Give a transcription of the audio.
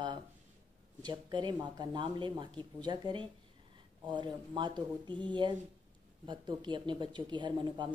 जप करें, माँ का नाम लें, माँ की पूजा करें। और माँ तो होती ही है भक्तों की, अपने बच्चों की हर मनोकामना।